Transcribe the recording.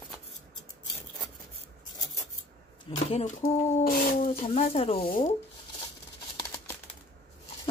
이렇게 놓고 잔마사로.